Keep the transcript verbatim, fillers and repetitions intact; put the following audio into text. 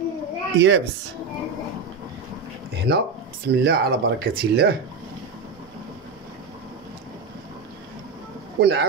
يابس. هنا بسم الله على بركة الله. ونعاود.